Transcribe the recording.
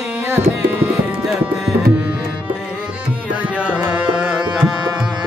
ने जद तेरियां यादां।